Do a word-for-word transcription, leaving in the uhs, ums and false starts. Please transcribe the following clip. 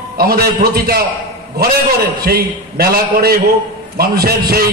আমাদের প্রতিটা ঘরে ঘরে সেই মেলা করে হোক, মানুষের সেই।